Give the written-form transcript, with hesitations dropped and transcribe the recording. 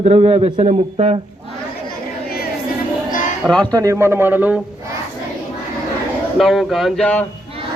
ದ್ರವ್ಯ ವ್ಯಸನ ಮುಕ್ತ ರಾಷ್ಟ್ರ ನಿರ್ಮಾಣ ಮಾಡಲು ನಾವು ಗಾಂಜಾ.